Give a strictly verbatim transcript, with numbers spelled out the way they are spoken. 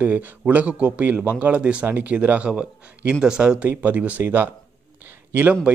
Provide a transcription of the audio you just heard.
உலகக்கோப்பையில் வங்காளதேச அணிக்கு எதிராக இந்த சதத்தை பதிவு செய்தார். இளம்.